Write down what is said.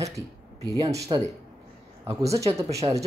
حقي پیریان شته دی. او که زه چېرته په شارجه.